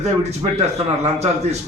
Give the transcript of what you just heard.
విడిచిపెట్టేస్తున్నారు లంచాలు తీసుకు.